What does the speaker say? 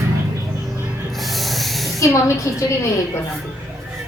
इसकी मम्मी खिचड़ी नहीं बनाती।